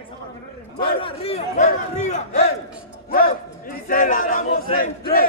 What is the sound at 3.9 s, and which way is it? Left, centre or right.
Speech, left.